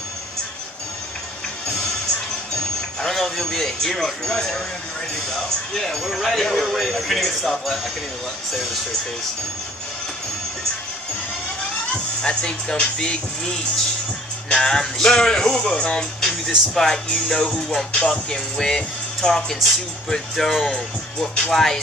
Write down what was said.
I don't know if you'll be able to hear me from there. You guys ever gonna be ready to go? Yeah, we're ready. We're ready. I couldn't even stop. I couldn't even say it with a straight face. I think I'm Big Meech. Nah, I'm the Larry shit. Hoover. Come through the spot, you know who I'm fucking with. Talking Superdome, we're fly.